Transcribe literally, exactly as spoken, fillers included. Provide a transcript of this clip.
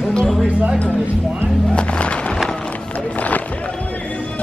We're gonna recycle this wine.